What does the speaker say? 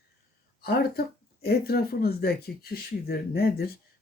Artık etrafınızdaki kişidir nedir?